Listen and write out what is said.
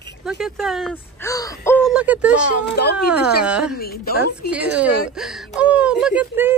Look at this. Oh, look at this. Mom, don't be distracting me. Don't That's be cute. Oh, look at these.